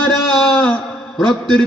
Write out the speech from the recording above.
রক্তের।